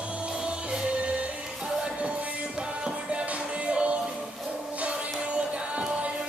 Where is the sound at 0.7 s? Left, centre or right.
Right.